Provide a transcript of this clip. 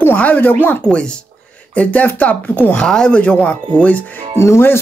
Com raiva de alguma coisa. Ele deve estar com raiva de alguma coisa. Não.